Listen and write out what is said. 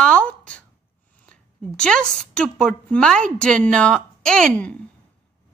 Mouth just to put my dinner in.